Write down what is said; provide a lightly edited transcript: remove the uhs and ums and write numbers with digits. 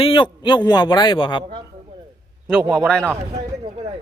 นี่ยกหัวบ่ได้บ่ครับ ยกหัวบ่ได้เนาะ